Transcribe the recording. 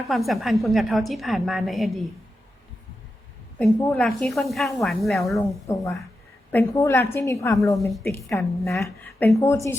ความสัมพันธ์คุณกับเขาที่ผ่านมาในอดีต เป็นคู่รักที่ค่อนข้างหวานแหววลงตัว เป็นคู่รักที่มีความโรแมนติกกันนะ เป็นคู่ที่